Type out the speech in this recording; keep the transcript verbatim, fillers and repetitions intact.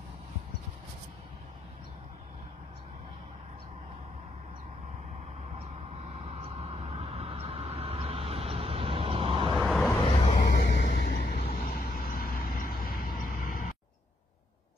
(no speech)